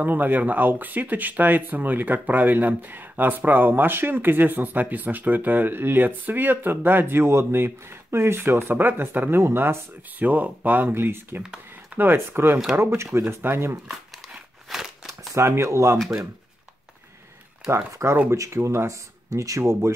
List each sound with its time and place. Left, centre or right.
0.0 s speech: right
13.8 s a sound: centre
15.3 s speech: right
17.6 s speech: right
19.6 s speech: right